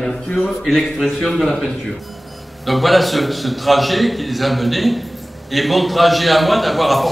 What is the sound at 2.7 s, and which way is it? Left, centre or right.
A man's voice, centre.